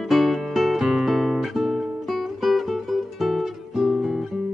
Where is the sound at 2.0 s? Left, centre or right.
Centre.